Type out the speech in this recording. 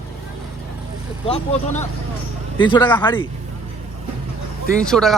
300 টাকা হাঁড়ি, 300 টাকা।